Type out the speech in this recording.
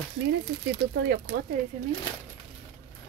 Mira, sustituto de ocote, dice, mira.